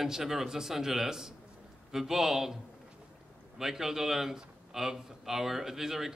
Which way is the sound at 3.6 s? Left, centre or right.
Centre.